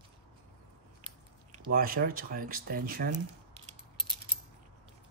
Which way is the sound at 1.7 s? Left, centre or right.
Right.